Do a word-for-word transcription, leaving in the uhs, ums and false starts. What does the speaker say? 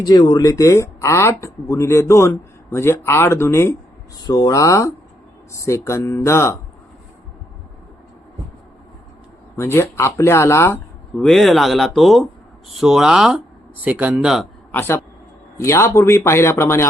जे उरले ते आठ गुणिले दोन म्हणजे आठ दुने सोळा सेकंद. म्हणजे आपल्याला वेळ लागला तो सोळा सेकंद. अशा यापूर्वी पाहिल्याप्रमाणे.